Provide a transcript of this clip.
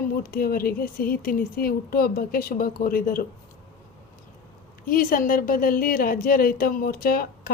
ಮೂರ್ತಿಯವರಿಗೆ ಸಿಹಿ ತಿನ್ನಿಸಿ ಹುಟ್ಟುಹಬ್ಬಕ್ಕೆ ಶುಭ ಕೋರಿದರು. ಈ ಸಂದರ್ಭದಲ್ಲಿ ರಾಜ್ಯ ರೈತ ಮೋರ್ಚಾ.